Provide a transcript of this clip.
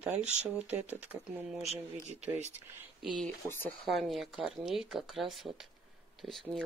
Дальше вот этот, как мы можем видеть, то есть и усыхание корней как раз вот, то есть